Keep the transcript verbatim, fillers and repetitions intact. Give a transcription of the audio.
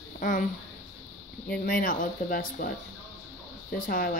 Um, it may not look the best, but just how I like.